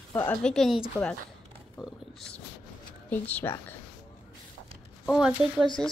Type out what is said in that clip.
But I think I need to go back. Oh, page back. Oh, I think what's this?